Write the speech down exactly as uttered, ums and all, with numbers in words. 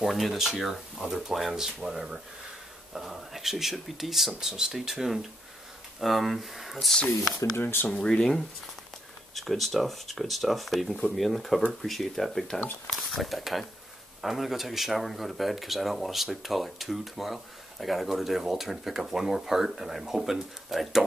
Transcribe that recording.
California this year, other plans, whatever. Uh, actually should be decent, so stay tuned. Um, let's see, I've been doing some reading. It's good stuff, it's good stuff. They even put me in the cover. Appreciate that big times. Like that kind. I'm gonna go take a shower and go to bed because I don't want to sleep till like two tomorrow. I gotta go to Dave Walter and pick up one more part, and I'm hoping that I don't.